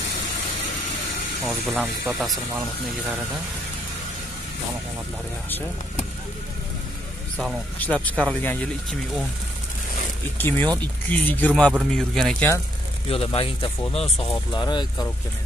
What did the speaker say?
Hozir bilamiz batafsil ma'lumotni egalaridan. Salon holatlari yaxshi. Salon ishlab chiqarilgan yili 2010. 2010, 221 ming yurgan ekan. Bu yerda magnitofoni, soatlari, korobka.